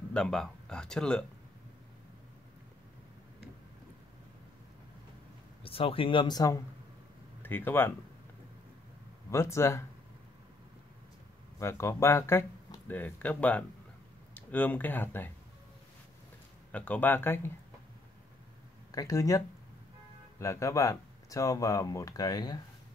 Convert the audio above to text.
Đảm bảo chất lượng. Sau khi ngâm xong thì các bạn vớt ra và có 3 cách để các bạn ươm cái hạt này. Là có 3 cách. Cách thứ nhất là các bạn cho vào một cái